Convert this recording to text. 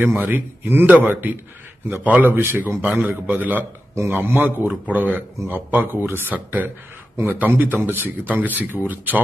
மாதிரி இந்த வாட்டி இந்த பால் அபிஷேகம் பேனருக்கு பதிலா உங்க அம்மாவுக்கு ஒரு புடவை, உங்க அப்பாவுக்கு ஒரு சட்டை, உங்க தம்பி தங்கச்சிக்கு ஒரு.